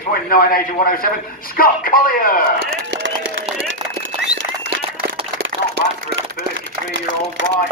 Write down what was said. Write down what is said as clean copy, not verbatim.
.98 107, Scott Collier. Not bad for a 33-year-old bike.